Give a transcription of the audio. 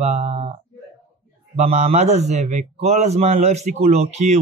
במעמד הזה, וכל הזמן לא הפסיקו להוקיר.